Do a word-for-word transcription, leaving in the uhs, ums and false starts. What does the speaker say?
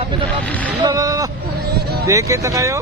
Dikit na kayo.